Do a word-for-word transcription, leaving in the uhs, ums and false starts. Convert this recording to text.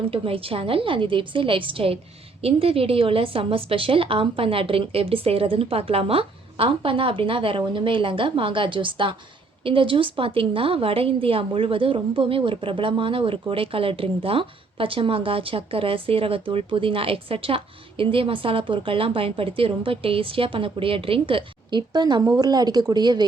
To my channel Anideepsi lifestyle. இந்த வீடியோவில் summer special ஆம் பன்னா ட்ரிங்க் எப்படி செய்கிறதுன்னு பார்க்கலாமா? ஆம் பன்னா அப்படின்னா வேறு ஒன்றுமே இல்லைங்க, மாங்காய் ஜூஸ் தான். இந்த ஜூஸ் பார்த்திங்கன்னா வட இந்தியா முழுவதும் ரொம்பவுமே ஒரு பிரபலமான ஒரு கோடைக்கால ட்ரிங்க் தான். பச்சை மாங்காய், சர்க்கரை, சீரகத்தூள், புதினா எக்ஸட்ரா இந்திய மசாலா பொருட்கள்லாம் பயன்படுத்தி ரொம்ப டேஸ்டியாக பண்ணக்கூடிய ட்ரிங்க். இப்போ நம்ம ஊரில் அடிக்கக்கூடிய.